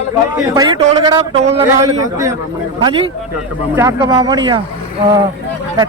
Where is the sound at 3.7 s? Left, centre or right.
Centre.